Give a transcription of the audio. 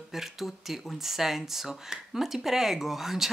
Per tutti un senso, ma ti prego, cioè.